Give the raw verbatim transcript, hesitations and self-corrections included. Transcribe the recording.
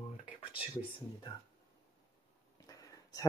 이렇게 붙이고 있습니다.